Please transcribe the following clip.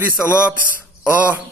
Melissa Lopes, ó.